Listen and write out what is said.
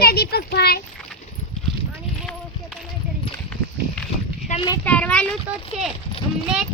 દીપકભાઈ, પાણી બહુ છે તો નહીં તરી. તમે તરવાનું તો છે અમને.